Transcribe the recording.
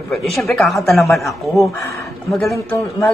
Birthday. Siyempre, kakanta naman ako. Magaling to.